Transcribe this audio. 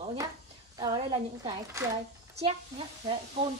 Nhá. Ở đây là những cái chép nhá. Đấy, côn.